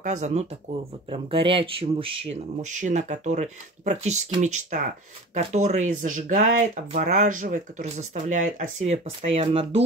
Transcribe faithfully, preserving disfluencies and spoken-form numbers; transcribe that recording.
Показан, ну, такой вот прям горячий мужчина. Мужчина, который, ну, практически мечта, который зажигает, обвораживает, который заставляет о себе постоянно думать.